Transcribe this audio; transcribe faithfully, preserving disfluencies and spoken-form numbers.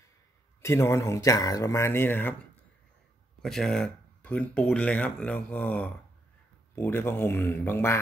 ที่นอนของจ่าประมาณนี้นะครับ ก็จะพื้นปูนเลยครับ แล้วก็ ปูด้วยผ้าห่มบางๆ